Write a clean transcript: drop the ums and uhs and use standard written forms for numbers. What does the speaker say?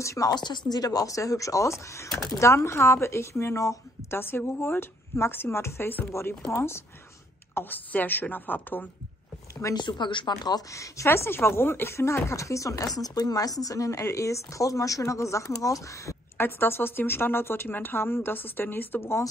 Muss ich mal austesten, sieht aber auch sehr hübsch aus. Dann habe ich mir noch das hier geholt. Maximat Face and Body Bronze. Auch sehr schöner Farbton. Bin ich super gespannt drauf. Ich weiß nicht warum. Ich finde halt, Catrice und Essence bringen meistens in den LEs tausendmal schönere Sachen raus als das, was die im Standardsortiment haben. Das ist der nächste Bronze.